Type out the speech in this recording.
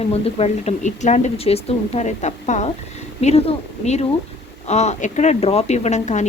ముందుకు వెళ్ళటం ఇట్లాంటివి చేస్తూ ఉంటారే తప్ప మీరు ఎక్కడ డ్రాప్ ఇవ్వడం కానీ.